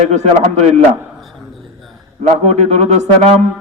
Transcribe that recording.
আলহামদুলিল্লাহ। লাখো কোটি দরুদ সালাম।